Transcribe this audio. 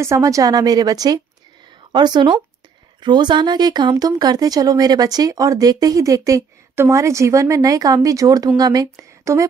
समझ जाना मेरे बच्चे। और सुनो, रोजाना के काम तुम करते चलो मेरे बच्चे, और देखते ही देखते तुम्हारे जीवन में नए काम भी जोड़ दूंगा मैं। तुम्हें।